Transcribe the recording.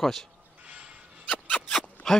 Koş. High.